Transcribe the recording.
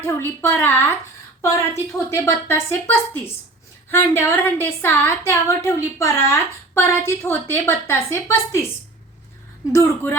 ठेवली परात, परातीत होते बत्तासे 35. हांड्यावर हांडे 7, त्यावर ठेवली परात, परातीत होते बत्तासे 35. धुडकूर.